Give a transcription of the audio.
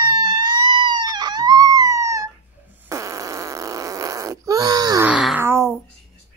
Wow.